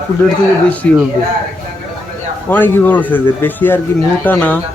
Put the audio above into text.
ফুটের থেকে বেশি হবে, অনেকই বড় সাইজের, বেশি আর কি মোটা না।